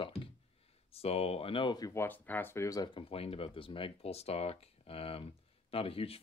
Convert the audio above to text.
So I know if you've watched the past videos, I've complained about this Magpul stock. Not a huge